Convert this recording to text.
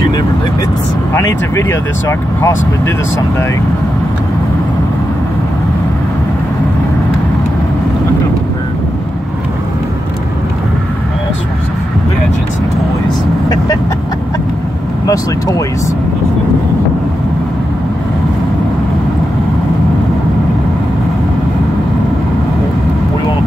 You never do it. I need to video this so I could possibly do this someday. I come prepared. All sorts of gadgets and toys. Mostly toys. Mostly toys. What do you want to